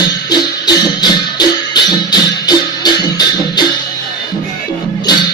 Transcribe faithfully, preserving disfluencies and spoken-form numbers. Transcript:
(no speech)